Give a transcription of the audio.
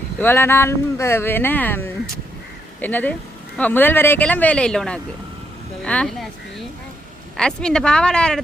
இவ்வளோ நாளும் என்னது முதல் வரைக்கெல்லாம் வேலை இல்லை உனக்கு. அஸ்மி, இந்த பாவாடை.